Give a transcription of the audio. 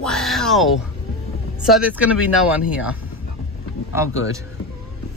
Wow. So there's going to be no one here. Oh, good.